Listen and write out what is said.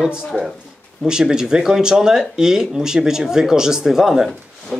Benutzt werden. Musi być wykończone i musi być wykorzystywane.